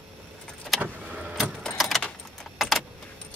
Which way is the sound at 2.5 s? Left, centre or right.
Centre.